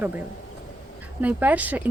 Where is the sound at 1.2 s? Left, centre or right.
Centre.